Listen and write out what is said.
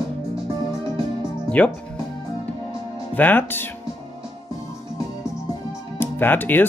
Yep. That is